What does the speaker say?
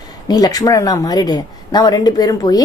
நீ லக்ஷ்மணனா மாறிடு, நாம ரெண்டு பேரும் போய்.